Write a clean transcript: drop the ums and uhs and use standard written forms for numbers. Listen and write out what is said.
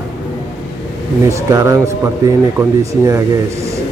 Ini sekarang seperti ini kondisinya guys.